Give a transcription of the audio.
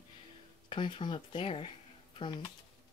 Coming from up there. From.